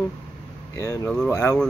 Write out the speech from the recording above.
and a little Allen.